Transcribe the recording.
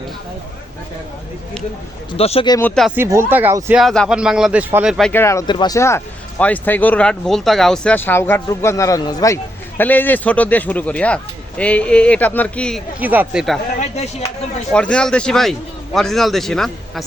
দর্শক, এই মুহূর্তে আছি ভুলতা গাউসিয়া জাপান বাংলাদেশ ফলের পাইকারি আড়তের পাশে। হ্যাঁ, অস্থায়ী গরুর হাট, ভুলতা গাউসিয়া, সাউঘাট, রূপগঞ্জ, নারায়ণগঞ্জ। ভাই তাহলে এই যে ছোট দিয়ে শুরু করি। হ্যাঁ, এটা আপনার কি কি জাত? এটা অরিজিনাল দেশি ভাই? অরিজিনাল দেশি না?